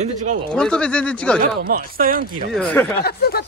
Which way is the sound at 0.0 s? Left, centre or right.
Right.